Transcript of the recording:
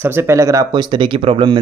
सबसे पहले अगर आपको इस तरह की प्रॉब्लम।